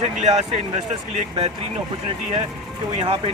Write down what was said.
के लिहाज से इन्वेस्टर्स के लिए एक बेहतरीन अपॉर्चुनिटी है कि वो यहाँ पे।